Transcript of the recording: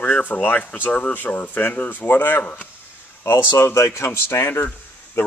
Here for life preservers or fenders, whatever. Also, they come standard. The